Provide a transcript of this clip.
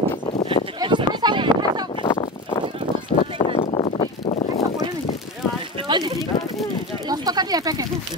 এইটো খাই চাওক, খাই চাওক। 10 টকা দিয়ে এপেকেট।